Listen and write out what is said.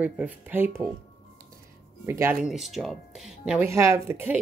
Group of people regarding this job. Now we have the key.